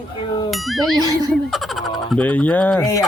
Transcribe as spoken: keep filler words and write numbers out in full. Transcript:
Bea. Bea.